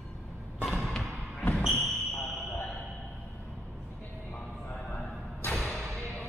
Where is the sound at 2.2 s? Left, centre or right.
Centre.